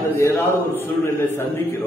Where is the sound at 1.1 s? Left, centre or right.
Left.